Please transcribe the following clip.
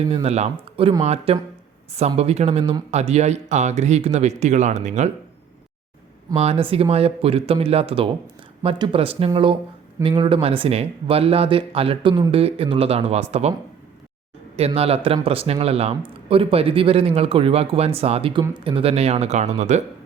നിന്നെല്ലാം ഒരു മാറ്റം സംഭവിക്കണമെന്നും അതിയായി ആഗ്രഹിക്കുന്ന വ്യക്തികളാണ് നിങ്ങൾ. മാനസികമായ പൊരുത്തമില്ലാത്തതോ മറ്റു പ്രശ്നങ്ങളോ നിങ്ങളുടെ മനസ്സിനെ വല്ലാതെ അലട്ടുന്നുണ്ട് എന്നുള്ളതാണ് വാസ്തവം. എന്നാൽ അത്തരം പ്രശ്നങ്ങളെല്ലാം ഒരു പരിധിവരെ നിങ്ങൾക്ക് ഒഴിവാക്കുവാൻ സാധിക്കും എന്ന് തന്നെയാണ് കാണുന്നത്.